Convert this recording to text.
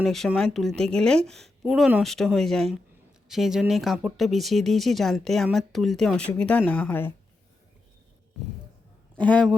অনেক সময় তুলতে গেলে পুরো নষ্ট হয়ে যায়, সেই জন্যে কাপড়টা বিছিয়ে দিয়েছি যাতে আমার তুলতে অসুবিধা না হয়। হ্যাঁ।